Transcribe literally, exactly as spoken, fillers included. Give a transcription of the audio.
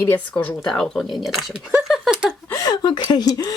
Niebiesko-żółte auto, nie, nie da się. Okej.